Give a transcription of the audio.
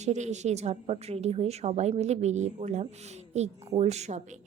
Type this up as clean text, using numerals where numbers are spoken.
সেরে এসে ঝটপট রেডি হয়ে সবাই মিলে বেরিয়ে পড়লাম এই গোল্ড শপে।